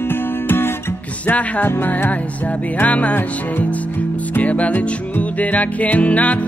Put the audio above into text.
'Cause I have my eyes out behind my shades. I'm scared by the truth that I cannot.